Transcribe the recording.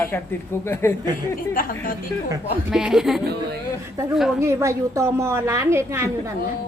กันติดคุกเลย ติดตามตอนติดคุกบ่ แม่ โดย แต่รู้ว่างี้ว่าอยู่ตมร้านเหตุงานอยู่นั่นนะ